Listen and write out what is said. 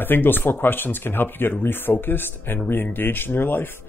I think those four questions can help you get refocused and re-engaged in your life.